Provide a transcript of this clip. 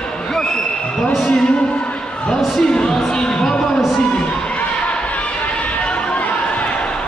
Балл синему. Балл синему. 2 балла синему.